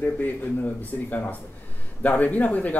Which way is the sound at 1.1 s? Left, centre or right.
Left.